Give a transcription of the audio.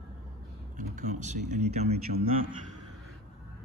And I can't see any damage on that.